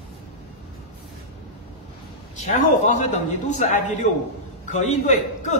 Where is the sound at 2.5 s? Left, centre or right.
Left.